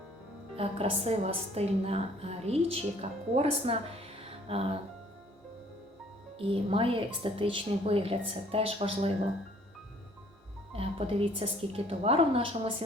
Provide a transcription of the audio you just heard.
Красива, стильна річ, яка корисна і має естетичний вигляд, це теж важливо. Подивіться, скільки товару в нашому.